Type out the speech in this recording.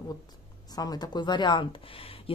Вот самый такой вариант.